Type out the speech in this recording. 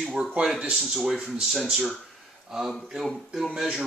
We're quite a distance away from the sensor. It'll measure